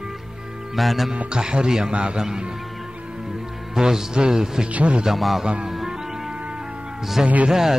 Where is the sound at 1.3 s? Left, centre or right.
Right.